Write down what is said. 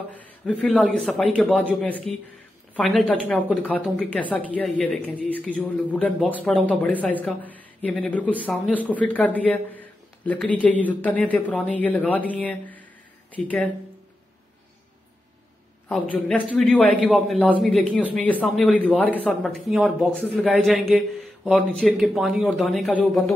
अभी फिलहाल ये सफाई के बाद जो मैं इसकी फाइनल टच में आपको दिखाता हूँ कि कैसा किया है। ये देखें जी, इसकी जो वुडन बॉक्स पड़ा हुआ था बड़े साइज का, ये मैंने बिल्कुल सामने उसको फिट कर दिया है। लकड़ी के ये जो तने थे पुराने ये लगा दिए हैं, ठीक है। अब जो नेक्स्ट वीडियो आएगी वो आपने लाजमी देखी है, उसमें ये सामने वाली दीवार के साथ मटकियां और बॉक्सेस लगाए जाएंगे और नीचे इनके पानी और दाने का जो बंदोबस्त।